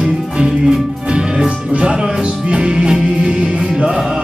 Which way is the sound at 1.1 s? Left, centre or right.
Right.